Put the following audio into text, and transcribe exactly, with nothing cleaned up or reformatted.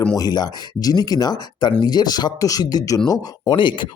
মহিলা, যিনি কিনা তার নিজের স্বার্থসিদ্ধির জন্য অনেক।